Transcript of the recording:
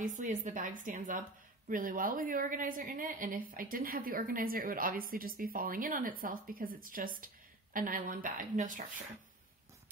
Obviously, as the bag stands up really well with the organizer in it, and if I didn't have the organizer, it would obviously just be falling in on itself because it's just a nylon bag, no structure.